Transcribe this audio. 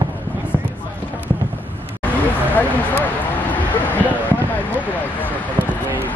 How are you gonna start? You gotta find my mobilize.